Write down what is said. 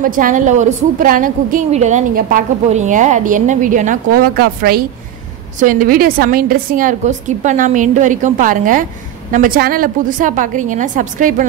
நம்ம சேனலில் ஒரு சூப்பரான குக்கிங் வீடியோ தான் நீங்கள் பார்க்க போகிறீங்க. அது என்ன வீடியோனா கோவக்காய் ஃப்ரை. ஸோ இந்த வீடியோ செம்ம இன்ட்ரெஸ்டிங்காக இருக்கும், ஸ்கிப் பண்ணாமல் எண்டு வரைக்கும் பாருங்கள். நம்ம சேனலை புதுசாக பார்க்குறீங்கன்னா சப்ஸ்கிரைப் பண்ண.